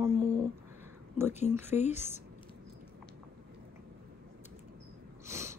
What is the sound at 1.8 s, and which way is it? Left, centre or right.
Speech, centre.